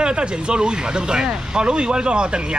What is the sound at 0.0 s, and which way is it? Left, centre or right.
Speech, right.